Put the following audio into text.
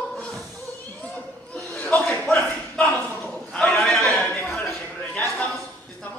Ok, ahora sí, vamos por todo. A ver, déjame, ya estamos.